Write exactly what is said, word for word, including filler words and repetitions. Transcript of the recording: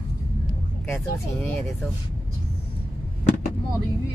该走亲也得走。冒着雨。